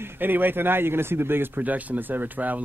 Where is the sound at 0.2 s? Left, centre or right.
Right.